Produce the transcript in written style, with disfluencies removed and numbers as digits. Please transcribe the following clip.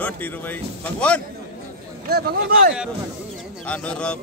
120 భగవాన్. 600.